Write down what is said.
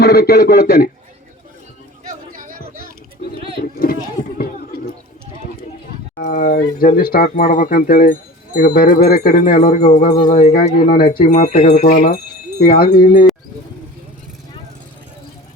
ಮಾಡಬೇಕು ಕೇಳಿಕೊಳ್ಳುತ್ತೇನೆ. ಜಲ್ದಿ ಸ್ಟಾರ್ಟ್ ಮಾಡ್ಬೇಕಂತೇಳಿ ಈಗ ಬೇರೆ ಬೇರೆ ಕಡೆನೂ ಎಲ್ಲರಿಗೂ ಹೋಗೋದದ. ಹೀಗಾಗಿ ನಾನು ಹೆಚ್ಚಿಗೆ ಮಾತು ತೆಗೆದುಕೊಳ್ಳಲ್ಲ. ಈಗ ಇಲ್ಲಿ.